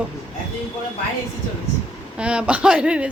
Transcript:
এতদিন পরে বাইরে এসে চলেছি। হ্যাঁ, বাইরে।